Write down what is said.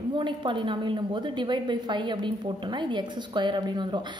Monic பாலினாமியல்னும் போது divide by 5 அப்படின்னு போட்டோம்னா இது எக்ஸ் ஸ்கொயர் அப்படின்னு வந்துடும்.